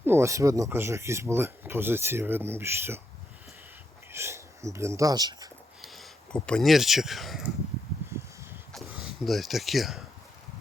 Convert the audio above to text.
Ну, ось видно, кажу, якісь були позиції, видно більш всього. Якийсь бліндажик, капонірчик. Да й таке.